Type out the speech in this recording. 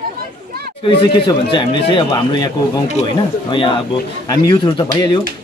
यो चाहिँ के छ भने चाहिँ हामीले चाहिँ अब हाम्रो यहाँको गाउँको होइन, यहाँ अब हामी युथहरू त भइहाल्यो।